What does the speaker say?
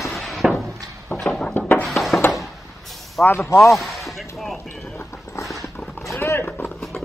Father Paul? Big Paul here, yeah. Hey!